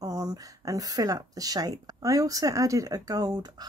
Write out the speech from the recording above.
on and fill up the shape. I also added a gold